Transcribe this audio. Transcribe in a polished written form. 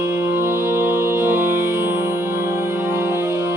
(no speech)